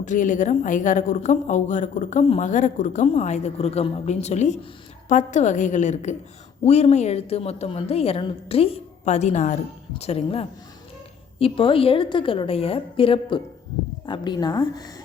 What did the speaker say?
முற்றியலுகரம், ஐகார குறுக்கம், ஔகார குறுக்கம், மகர குறுக்கம், ஆயுத குறுக்கம் அப்படின்னு சொல்லி 10 வகைகள் இருக்குது. உயிர்மை எழுத்து மொத்தம் வந்து 216. சரிங்களா? இப்போ எழுத்துக்களுடைய பிறப்பு அப்படின்னா